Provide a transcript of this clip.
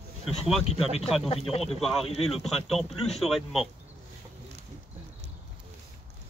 Ce froid qui permettra à nos vignerons de voir arriver le printemps plus sereinement.